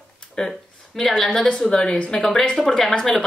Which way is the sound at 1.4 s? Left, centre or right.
Centre.